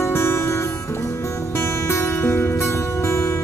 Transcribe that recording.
(no speech)